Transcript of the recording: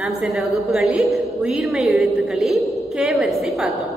நாம் சென்ற வகுப்புகளில் உயிர்மெய் எழுத்துக்களில் கே வரிசை பார்த்தோம்.